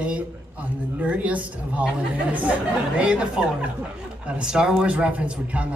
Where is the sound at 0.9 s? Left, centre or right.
Centre.